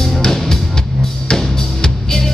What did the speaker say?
(no speech)